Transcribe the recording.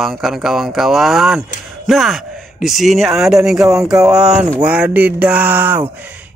Kawan-kawan. Nah, di sini ada nih kawan-kawan. Wadidaw.